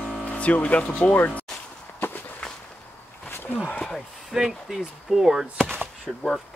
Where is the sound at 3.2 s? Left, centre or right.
Left.